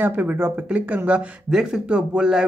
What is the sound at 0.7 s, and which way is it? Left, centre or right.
Speech, right.